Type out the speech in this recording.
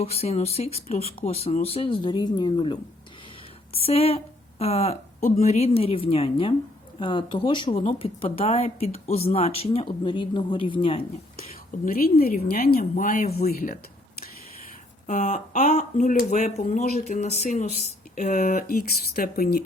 Синус х плюс косинус х дорівнює 0. Це однорідне рівняння, того, що воно підпадає під означення однорідного рівняння. Однорідне рівняння має вигляд. А нульове помножити на синус х в степені.